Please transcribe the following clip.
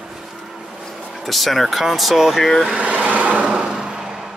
The center console here.